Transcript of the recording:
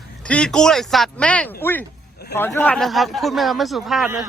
ทีกูไอสัตว์แม่ง อุ้ยขออนุญาตนะครับ พูดไม่สุภาพนะ